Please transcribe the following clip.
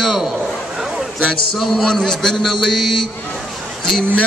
Know that someone who's been in the league, he never.